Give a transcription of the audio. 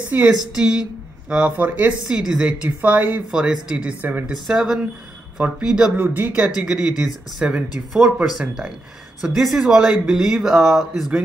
SC ST, for SC it is 85, for ST it is 77, for PWD category it is 74 percentile. So this is all I believe is going.